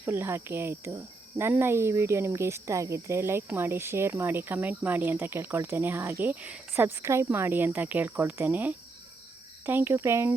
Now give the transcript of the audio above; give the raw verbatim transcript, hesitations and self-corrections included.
Full ಹಾಕಿ ಆಯಿತು. ನನ್ನ ಈ ವಿಡಿಯೋ ನಿಮಗೆ ಇಷ್ಟ ಆಗಿದ್ದರೆ ಲೈಕ್ ಮಾಡಿ, ಶೇರ್ ಮಾಡಿ, ಕಮೆಂಟ್ ಮಾಡಿ ಅಂತ ಕೇಳ್ಕೊಳ್ತೇನೆ. ಹಾಗೆ ಸಬ್ಸ್ಕ್ರೈಬ್ ಮಾಡಿ ಅಂತ ಕೇಳ್ಕೊಳ್ತೇನೆ. Thank you friends.